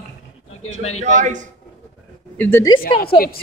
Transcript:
Don't give him anything. If the discounts are